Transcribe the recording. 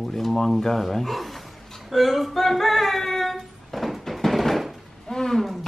All in one go, eh? Who's for me?